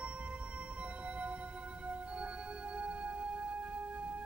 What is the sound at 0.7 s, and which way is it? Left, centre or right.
Music, right.